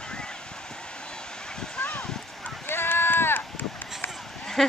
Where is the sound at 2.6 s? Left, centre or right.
Left.